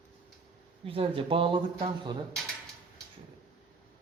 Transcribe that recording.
Güzelce bağladıktan sonra şöyle.